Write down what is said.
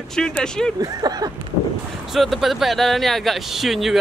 Syun tak syun? So tempat-tempat dalam ni agak syun juga.